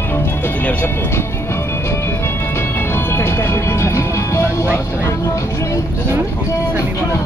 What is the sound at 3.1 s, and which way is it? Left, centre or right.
Speech, left.